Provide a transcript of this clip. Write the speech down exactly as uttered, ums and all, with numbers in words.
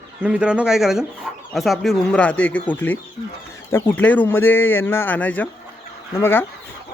न मित्रांनो, काय करायचं, असं आपली रूम राहते एक एक कुठली, त्या कुठल्याही रूममध्ये यांना आणायचं ना. बघा.